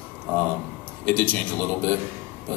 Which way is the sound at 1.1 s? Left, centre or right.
Left.